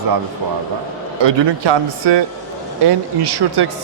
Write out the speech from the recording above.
Güzel bir fuarda. Ödülün kendisi en InsurTech.